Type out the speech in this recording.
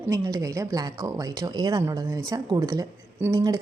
നിങ്ങളുടെ കയ്യിൽ ബ്ലാക്കോ വൈറ്റോ ഏതാണുള്ളതെന്ന് വെച്ചാൽ കൂടുതൽ നിങ്ങളുടെ.